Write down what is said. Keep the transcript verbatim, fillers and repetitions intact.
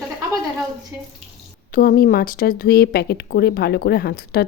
আবার দেখা হচ্ছে। তো আমি মাছটা ধুয়ে প্যাকেট করে ভালো করে হাতটা।